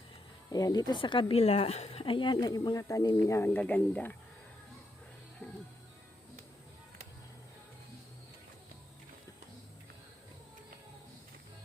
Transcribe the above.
Ayan, dito sa kabila, ayan na yung mga tanim niya, ang gaganda.